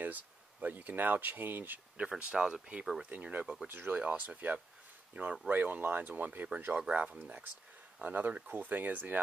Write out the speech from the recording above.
But you can now change different styles of paper within your notebook, which is really awesome if you have, you know, write on lines on one paper and draw a graph on the next. Another cool thing is they now